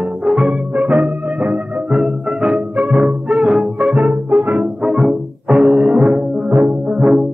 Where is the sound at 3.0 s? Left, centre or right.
Centre.